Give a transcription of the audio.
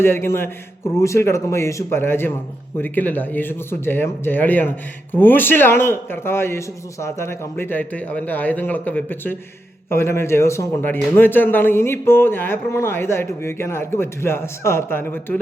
വിചാരിക്കുന്നത് ക്രൂശിൽ കിടക്കുമ്പോൾ യേശു പരാജയമാണ്. ഒരിക്കലല്ല, യേശു ക്രിസ്തു ജയാളിയാണ്. ക്രൂശിലാണ് കർത്താവായ യേശു ക്രിസ്തു സാത്താനെ കംപ്ലീറ്റ് ആയിട്ട് അവന്റെ ആയുധങ്ങളൊക്കെ വെപ്പിച്ച് അവന്റെ മേൽ ജയോത്സവം കൊണ്ടാടി. എന്ന് വെച്ചാൽ എന്താണ്? ഇനിയിപ്പോൾ ന്യായപ്രമാണം ആയുധമായിട്ട് ഉപയോഗിക്കാൻ ആർക്ക് പറ്റില്ല? സാത്താന് പറ്റൂല.